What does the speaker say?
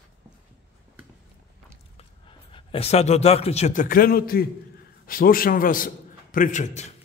E sad, odakle ćete krenuti? Slušam vas, pričajte.